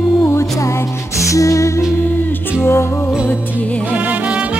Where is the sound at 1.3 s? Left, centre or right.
Left.